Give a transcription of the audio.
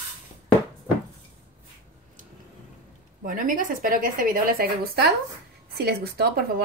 Bueno, amigos, espero que este video les haya gustado. Si les gustó, por favor,